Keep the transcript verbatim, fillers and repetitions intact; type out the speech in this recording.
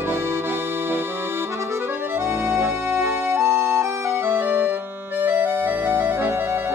(no speech)